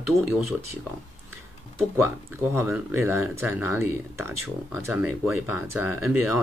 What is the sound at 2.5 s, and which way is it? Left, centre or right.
Speech, centre.